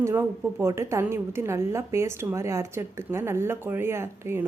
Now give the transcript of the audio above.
கொஞ்சமாக உப்பு போட்டு தண்ணி ஊற்றி நல்லா பேஸ்ட்டு மாதிரி அரைச்சி எடுத்துக்கங்க. நல்லா குழைய அரையணும்.